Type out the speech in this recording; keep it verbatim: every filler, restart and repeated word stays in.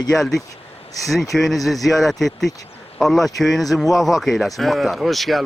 Geldik. Sizin köyünüzü ziyaret ettik. Allah köyünüzü muvaffak eylesin muhtarım. Evet, hoş geldin.